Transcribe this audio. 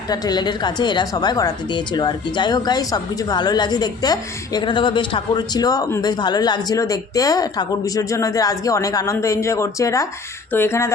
একটা ট্রেলারের কাছে এরা সবাই করাতে দিয়েছিল আর কি। যাই হোক গাইস, সব কিছু ভালো লাগছে দেখতে। এখানে দেখো বেশ ঠাকুর ছিল, বেশ ভালো লাগছিল দেখতে। ঠাকুর বিসর্জন ওদের আজকে অনেক আনন্দ এনজয় করছে এরা। তো এখানে।